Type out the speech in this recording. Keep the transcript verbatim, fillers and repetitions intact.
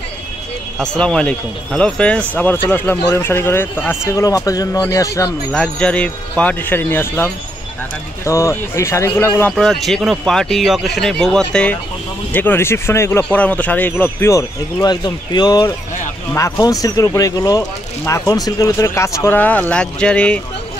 আসসালামু আলাইকুম, hello friends, আবার চলে আসলাম মরিয়ম শাড়ি করে। তো আজকেগুলো আপনার জন্য নিয়ে আসলাম লাক্সারি পার্টি শাড়ি নিয়ে আসলাম। তো এই শাড়িগুলোগুলো আপনারা যে কোনো পার্টি অকেশনে, বৌভাতে, যে কোনো রিসেপশনে এগুলো পরার মতো শাড়ি। এগুলো পিওর, এগুলো একদম পিওর মাখন সিল্কের উপরে, এগুলো মাখন সিল্কের ভিতরে কাজ করা লাক্সারি।